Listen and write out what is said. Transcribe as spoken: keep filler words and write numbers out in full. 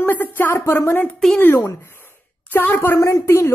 में से चार परमानेंट, तीन लोन, चार परमानेंट, तीन।